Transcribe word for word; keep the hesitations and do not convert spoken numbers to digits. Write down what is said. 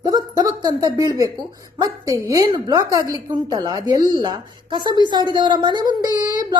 ದಬಕ್ ದಬಕ್ ಅಂತ ಬೀಳ್ಬೇಕು. ಮತ್ತೆ ಏನು ಬ್ಲಾಕ್ ಆಗ್ಲಿಕ್ಕೆ ಉಂಟಲ್ಲ, ಅದೆಲ್ಲ ಕಸ ಬಿಸಾಡಿದವರ ಮನೆ ಮುಂದೆಯೇ ಬ್ಲಾಕ್.